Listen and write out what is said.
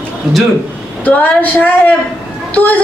বুঝুন? তোর সাহেব তুই।